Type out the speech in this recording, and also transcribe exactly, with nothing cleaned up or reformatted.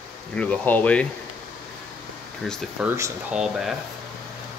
Into the hallway. Here's the first and hall bath.